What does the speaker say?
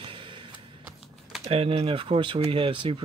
And then, of course, we have Super